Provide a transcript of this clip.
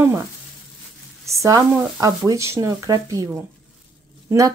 Самую обычную крапиву. На